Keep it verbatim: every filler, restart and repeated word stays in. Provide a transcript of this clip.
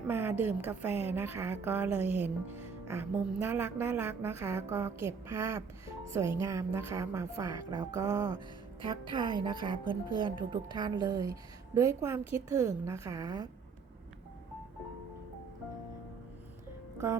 มาดื่มกาแฟนะคะ ก็เลยเห็น มุมน่ารักน่ารักนะคะ ก็เก็บภาพสวยงามนะคะ มาฝากแล้วก็ทักทายนะคะเพื่อนๆทุกๆท่านเลย ด้วยความคิดถึงนะคะ ก็